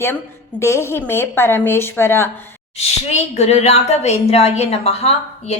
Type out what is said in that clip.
ದೇಹಿ ಮೇ ಪರಮೇಶ್ವರ. ಶ್ರೀ ಗುರು ರಾಘವೇಂದ್ರಾಯ ನಮಃ.